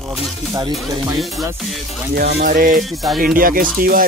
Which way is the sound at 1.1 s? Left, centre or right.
Centre.